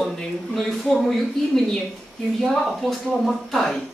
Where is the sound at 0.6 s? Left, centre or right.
Centre.